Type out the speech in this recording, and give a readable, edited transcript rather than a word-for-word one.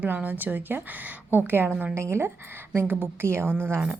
ആണോ എന്ന് ചോദിക്കുക. ഓക്കെ ആണെന്നുണ്ടെങ്കിൽ നിങ്ങൾക്ക് ബുക്ക് ചെയ്യാവുന്നതാണ്.